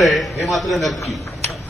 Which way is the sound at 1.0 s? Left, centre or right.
Centre.